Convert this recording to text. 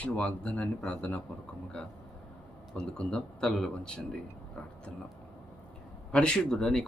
వాగ్దానాన్ని ప్రార్థనాపూర్వకముగా పొందుకుందాం. తలలు వంచండి, ప్రార్థన. పరిశుద్ధుడా, నీకు.